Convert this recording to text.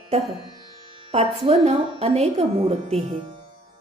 पाचवं नाव अनेक मूर्ती हे.